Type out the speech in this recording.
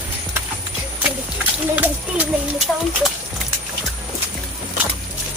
ಇಲ್ಲಿ ಸಹ ಉಂಟು.